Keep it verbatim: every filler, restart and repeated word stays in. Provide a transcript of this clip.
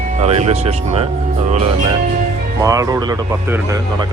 Railway സ്റ്റേഷന്. അതുപോലെ തന്നെ mall റോഡിലോട്ട് പത്ത് മിനിറ്റ് നടക്കാം.